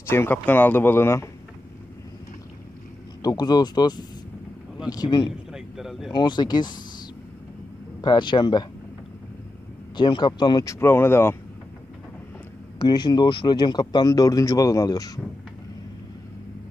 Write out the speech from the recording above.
Cem Kaptan aldı balığını. 9 Ağustos 2018 Perşembe. Cem Kaptan'la çupra avına devam. Güneşin doğuşuyla Cem Kaptan dördüncü balığını alıyor.